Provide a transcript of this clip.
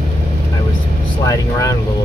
I was sliding around a little.